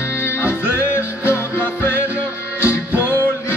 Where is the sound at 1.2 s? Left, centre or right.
Left.